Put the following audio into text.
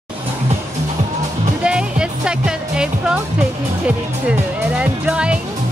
Today is 2nd April 2022 and enjoying